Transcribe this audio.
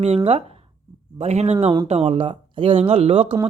ఆత్మీయంగా బలహీనంగా ఉండటం వల్ల, అదేవిధంగా లోకము.